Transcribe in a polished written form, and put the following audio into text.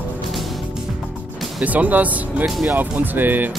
Besonders möchten wir auf unsere